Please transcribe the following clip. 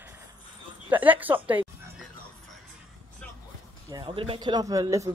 The next update. Yeah, I'm gonna make another living.